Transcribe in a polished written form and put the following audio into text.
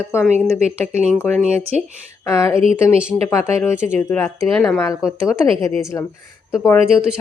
দেখো আমি কিন্তু বেডটা ক্লিন করে নিয়েছি। আর এদিকে তো মেশিনটা পাতায় রয়েছে, যেহেতু রাত্রিবেলা না মাল করতে করতে রেখে দিয়েছিলাম। তো পরে যেহেতু।